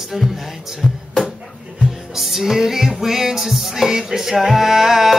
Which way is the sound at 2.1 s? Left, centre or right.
Centre.